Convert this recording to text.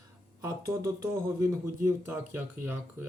А то до того він гудів так, як.